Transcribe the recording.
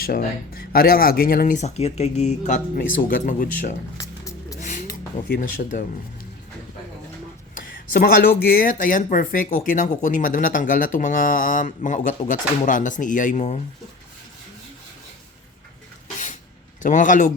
Siya. Ari ang agi niya lang ni sakit kay gi-cut, may sugat magud siya. Okay na siya, dam. So mga kalugit, ayan, perfect. Okay na ang kuko ni madam, natanggal na itong mga ugat-ugat sa imuranas ni iyay mo. So mga kalugit,